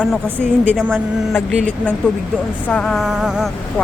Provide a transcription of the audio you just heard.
Ano kasi hindi naman naglilik ng tubig doon sa.